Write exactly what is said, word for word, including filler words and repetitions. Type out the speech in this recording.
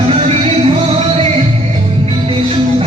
ঘরে।